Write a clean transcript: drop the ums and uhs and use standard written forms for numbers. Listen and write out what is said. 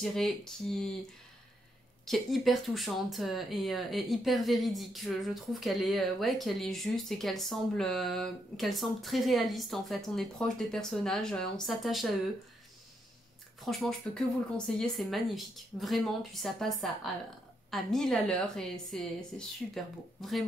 Dirais qui est hyper touchante et hyper véridique. Je trouve qu'elle est, ouais, qu'elle est juste et qu'elle semble très réaliste en fait. On est proche des personnages, on s'attache à eux. Franchement, je peux que vous le conseiller, c'est magnifique. Vraiment, puis ça passe à 1000 à l'heure et c'est super beau. Vraiment.